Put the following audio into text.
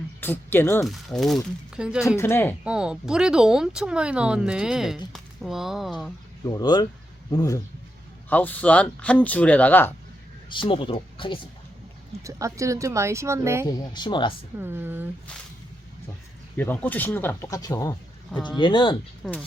두께는 어우 굉장히 튼튼해. 뿌리도 엄청 많이 나왔네. 와. 요거를 오늘은 하우스 한 줄에다가 심어보도록 하겠습니다. 앞줄은 좀 많이 심었네. 이렇게 그냥 심어놨어. 일반 고추 심는 거랑 똑같아요. 아. 얘는